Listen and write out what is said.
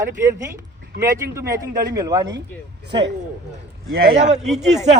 અને ફેરથી matching two matching દડી મેલવાની છે. બરાબર, ઈજી છે.